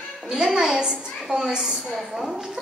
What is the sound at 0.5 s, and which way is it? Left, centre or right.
A woman's voice, centre.